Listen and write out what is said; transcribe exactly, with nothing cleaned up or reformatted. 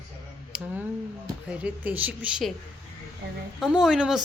Hmm, hayret, değişik bir şey. Evet. Ama oynaması.